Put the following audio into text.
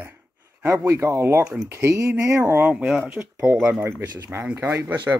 Have we got a lock and key in here, or aren't we? I'll just pull them out, Mrs. Mancave. Let's have